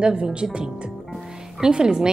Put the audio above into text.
20 e 30. Infelizmente,